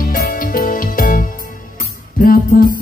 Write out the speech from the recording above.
Berapa.